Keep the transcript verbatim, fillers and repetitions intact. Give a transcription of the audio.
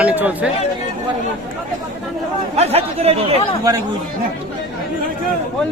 চলছে।